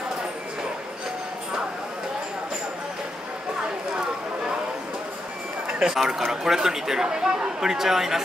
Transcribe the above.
あるから、これと似てる。こんにちは、皆。